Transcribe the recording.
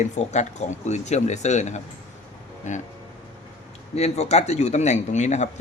เลนส์โฟกัสของปืนเชื่อมเลเซอร์นะครับ นะฮะ เลนส์โฟกัสจะอยู่ตำแหน่งตรงนี้นะครับ